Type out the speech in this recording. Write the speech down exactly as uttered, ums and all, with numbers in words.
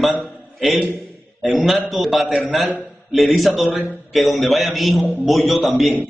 Él, en un acto paternal, le dice a Torres que donde vaya mi hijo, voy yo también.